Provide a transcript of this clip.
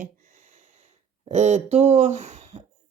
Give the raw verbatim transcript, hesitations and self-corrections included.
Е, То.